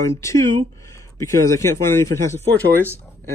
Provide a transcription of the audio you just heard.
Volume 2 because I can't find any Fantastic Four toys.